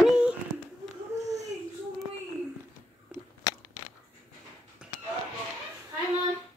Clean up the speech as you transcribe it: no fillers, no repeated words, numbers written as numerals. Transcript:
Hi, Mom.